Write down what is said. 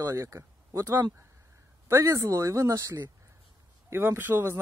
Человека. Вот вам повезло, и вы нашли. И вам пришло.